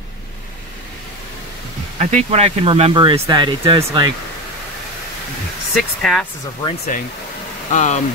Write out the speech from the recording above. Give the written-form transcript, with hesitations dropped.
I think what I can remember is that it does like 6 passes of rinsing.